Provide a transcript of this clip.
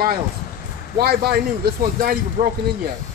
Miles. Why buy new? This one's not even broken in yet.